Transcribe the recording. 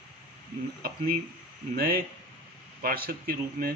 अपनी नए पार्षद के रूप में।